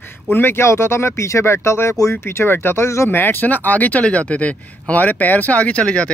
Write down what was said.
उनमें क्या होता था, मैं पीछे बैठता था या कोई भी पीछे बैठता था, जो मैट्स है ना आगे चले जाते थे, हमारे पैर से आगे चले जाते।